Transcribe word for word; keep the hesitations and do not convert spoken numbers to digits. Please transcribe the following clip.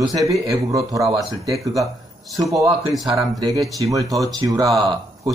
요셉이 애굽으로 돌아왔을 때 그가 스보와 그의 사람들에게 짐을 더 지우라고.